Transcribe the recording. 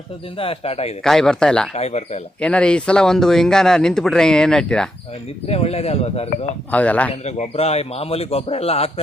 ವರ್ಷದಿಂದ ಸ್ಟಾರ್ಟ್ ಆಗಿದೆ. ಕಾಯಿ ಬರ್ತಾ ಇಲ್ಲ. ಕಾಯಿ ಬರ್ತಾ ಇಲ್ಲ. ಏನಾರು ಈ ಸಲ ಒಂದು ಹಿಂಗಾನ ನಿಂತು ಬಿಟ್ರೆ ಏನು ಹೇಳ್ತೀರಾ? ನಿಂತ್ರೆ ಒಳ್ಳೇದೇ ಅಲ್ವಾ ಸರ್ ಇದು? ಹೌದಲ್ಲ? ಯಾಕಂದ್ರೆ ಗೊಬ್ಬರ, ಮಾಮೂಲಿ ಗೊಬ್ಬರ ಎಲ್ಲ ಹಾಕ್ತಾ.